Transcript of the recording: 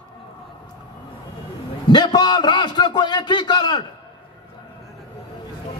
नेपाल राष्ट्रको एकीकरण।